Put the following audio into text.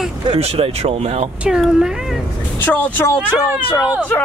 Who should I troll now? Troll, troll, troll, troll, troll.